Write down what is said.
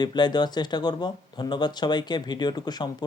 Reply দেওয়ার চেষ্টা করব। ধন্যবাদ সবাইকে ভিডিওটুকু সম্পূর্ণ।